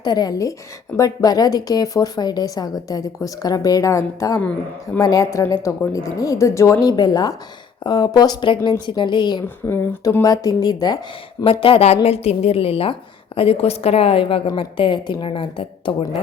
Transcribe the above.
ಅಲ್ಲಿ, ಬಟ್ ಬರೋದಕ್ಕೆ 4-5 ಡೇಸ್ ಆಗುತ್ತೆ. ಅದಕ್ಕೋಸ್ಕರ ಬೇಡ ಅಂತ ಮನೆ ಹತ್ರನೇ ತೊಗೊಂಡಿದ್ದೀನಿ. ಇದು ಜೋನಿ ಬೆಲ್ಲ. ಪೋಸ್ಟ್ ಪ್ರೆಗ್ನೆನ್ಸಿನಲ್ಲಿ ತುಂಬ ತಿಂದಿದ್ದೆ, ಮತ್ತು ಅದಾದಮೇಲೆ ತಿಂದಿರಲಿಲ್ಲ. ಅದಕ್ಕೋಸ್ಕರ ಇವಾಗ ಮತ್ತೆ ತಿನ್ನೋಣ ಅಂತ ತೊಗೊಂಡೆ.